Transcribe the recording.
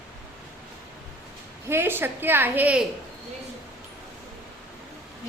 हे शक्य आहे.